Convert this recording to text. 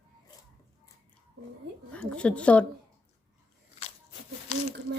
ผักสดๆ